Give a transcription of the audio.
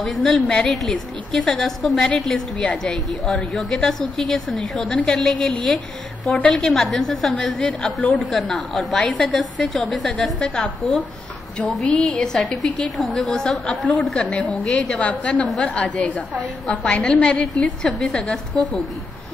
Provisional merit list 21 अगस्त को merit list भी आ जाएगी। और योग्यता सूची के संशोधन करने के लिए पोर्टल के माध्यम से संबंधित अपलोड करना और 22 अगस्त से 24 अगस्त तक आपको जो भी सर्टिफिकेट होंगे वो सब अपलोड करने होंगे जब आपका नंबर आ जाएगा। और final merit list 26 अगस्त को होगी।